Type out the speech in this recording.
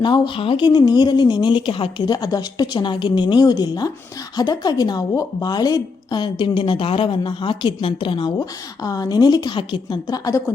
ನಾವು ಹಾಗೆಯೇ ನೀರಲ್ಲಿ ನೆನೆಯಲಿಕ್ಕೆ ಹಾಕಿದರೆ ಅದು ಅಷ್ಟು ಚೆನ್ನಾಗಿ ನೆನೆಯುವುದಿಲ್ಲ. ಅದಕ್ಕಾಗಿ ನಾವು ಬಾಳೆ ದಿಂಡಿನ ದಾರವನ್ನು ಹಾಕಿದ ನಂತರ, ನಾವು ನೆನೆಯಲಿಕ್ಕೆ ಹಾಕಿದ ನಂತರ ಅದಕ್ಕೊಂದು.